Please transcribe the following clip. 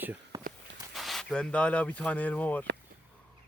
Bende hala bir tane elma var.